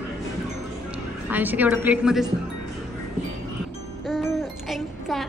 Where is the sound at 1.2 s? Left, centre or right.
Centre.